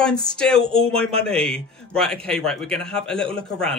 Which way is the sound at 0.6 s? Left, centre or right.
Right.